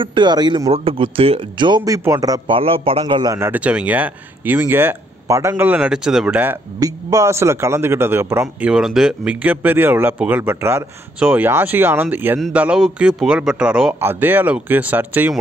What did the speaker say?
இருட்டு அறையில் முரட்டு குத்து, ஜோம்பி போன்ற பல படங்களில் நடித்தவங்க. இவங்க படங்களில் நடித்ததை விட பிக் பாஸில் கலந்துக்கிட்டதுக்கப்புறம் இவர் வந்து மிகப்பெரிய அளவில் புகழ் பெற்றார். ஸோ யாஷிகா ஆனந்த் எந்த அளவுக்கு புகழ் பெற்றாரோ அதே அளவுக்கு சர்ச்சையும்.